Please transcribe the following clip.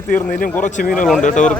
തീർന്നു. ഇനിയും കുറച്ച് മീനുകളുണ്ട് കേട്ടോ.